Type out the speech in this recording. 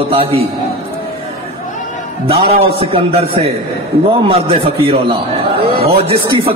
कोताही। दारा और सिकंदर से वो मर्द फकीर औला, और जिसकी।